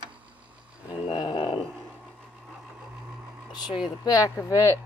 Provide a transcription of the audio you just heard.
And then I'll show you the back of it.